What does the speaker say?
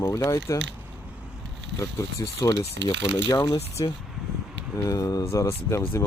Замовляйте. Тракторці Соліс є по наявності. Зараз йдемо знімемо.